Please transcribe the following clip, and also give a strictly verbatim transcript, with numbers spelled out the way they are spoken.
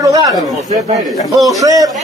Lugar. José Pérez. José.